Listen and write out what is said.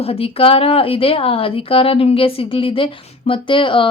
ಅಧಿಕಾರ ಇದೆ, ಆ ಅಧಿಕಾರ ನಿಮಗೆ ಸಿಗಲಿದೆ. ಮತ್ತು.